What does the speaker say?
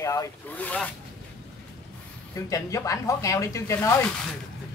Rồi. Đuối quá. Chương trình giúp ảnh thoát nghèo đi chương trình ơi.